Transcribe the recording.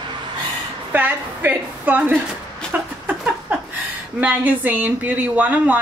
FabFitFun magazine, Beauty 101.